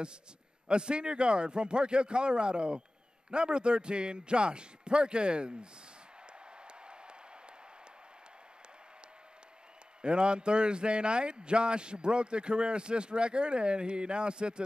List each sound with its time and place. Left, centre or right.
0.7 s a man's voice: right
6.6 s a sound: right
10.0 s a man's voice: right